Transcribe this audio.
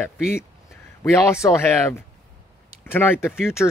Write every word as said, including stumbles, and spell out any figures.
Feet. We also have tonight the Futures.